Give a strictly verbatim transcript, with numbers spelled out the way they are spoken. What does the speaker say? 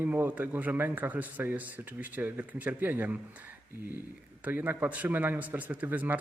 Mimo tego, że męka Chrystusa jest rzeczywiście wielkim cierpieniem, i to jednak patrzymy na nią z perspektywy zmartwychwstania.